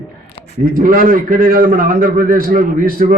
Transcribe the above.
ఈ జిల్లాలో ఇక్కడే కాదు, మన ఆంధ్రప్రదేశ్లో ఈస్ట్.